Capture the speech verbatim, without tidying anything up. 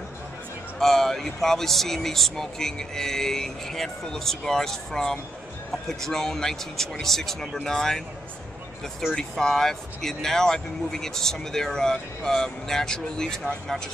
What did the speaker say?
Uh, you probably see me smoking a handful of cigars from a Padron nineteen twenty-six number nine, the thirty-five. And now I've been moving into some of their uh, um, natural leaves, not, not just